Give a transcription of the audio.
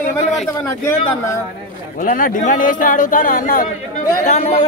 ఎవరు పడతామని అది చేయొద్దన్న. వాళ్ళన్నా డిమాండ్ చేస్తే అడుగుతారా అన్న?